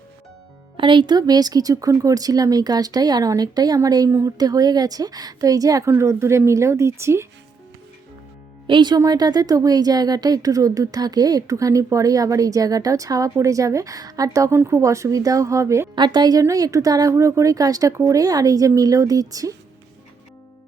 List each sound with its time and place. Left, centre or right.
1.0 s a woman's voice: right
4.1 s speech: right
4.4 s speech: right
5.9 s speech: right
9.0 s speech: right
14.5 s speech: right
16.0 s a woman's voice: right
16.4 s speech: right